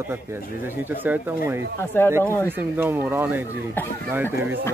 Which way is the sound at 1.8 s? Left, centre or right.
Centre.